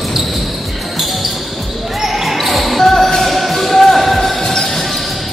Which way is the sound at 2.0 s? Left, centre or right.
Centre.